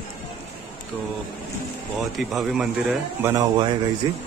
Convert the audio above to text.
तो बहुत ही भव्य मंदिर है बना हुआ है गाइस।